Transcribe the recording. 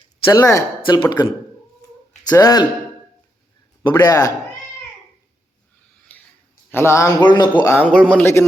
चल ना, चल पटकन चल बबड्या. ह्याला आंघोळ नको, आंघोळ म्हणलं की.